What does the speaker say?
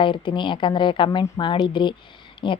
ಇರ್ತೀನಿ. ಯಾಕಂದರೆ ಕಮೆಂಟ್ ಮಾಡಿದ್ರಿ.